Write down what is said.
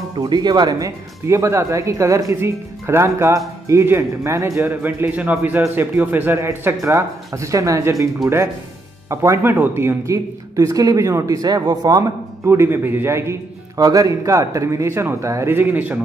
2D के बारे में, तो ये बताता है कि अगर किसी खदान का agent, manager, ventilation officer, safety officer etcetera, assistant manager भी इंक्लूड है, अपॉइंटमेंट होती है उनकी, तो इसके लिए भी जो नोटिस है वो फॉर्म 2D में भेजी जाएगी। और अगर इनका टर्मिनेशन होता है, रेजिग्नेशन।